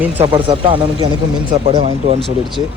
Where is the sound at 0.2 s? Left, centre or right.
Centre.